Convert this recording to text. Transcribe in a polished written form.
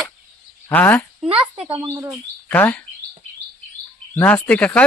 हा. नाचते का मग रोज? काय नाचते का काय?